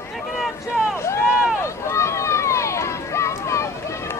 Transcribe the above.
Take it in, Charles! Go!